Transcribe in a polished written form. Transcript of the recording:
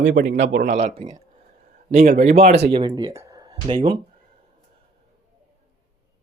கம்மி பண்ணிங்கன்னா போகிறோம், நல்லா இருப்பீங்க. நீங்கள் வழிபாடு செய்ய வேண்டிய தெய்வம்.